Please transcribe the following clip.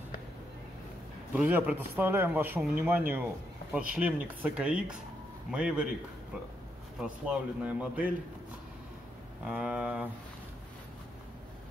Друзья, предоставляем вашему вниманию подшлемник CKX Maverick, прославленная модель.